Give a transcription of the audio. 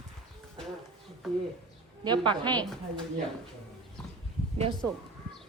โอเค เดี๋ยวปักให้ เดี๋ยวส่ง